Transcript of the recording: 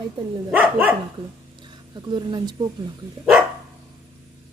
ಐತಲ್ಲ ಪೋಪುನಕುಲು ಅಕುಲು ನಂಚಿ ಪೋಪುನಕುಲು.